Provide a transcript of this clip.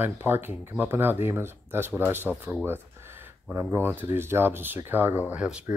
Parking. Come up and out, demons. That's what I suffer with when I'm going to these jobs in Chicago. I have spirit.